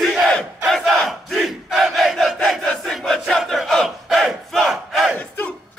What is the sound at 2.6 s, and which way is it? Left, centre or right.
Battle cry, centre.